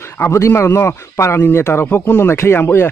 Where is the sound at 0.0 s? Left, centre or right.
Left.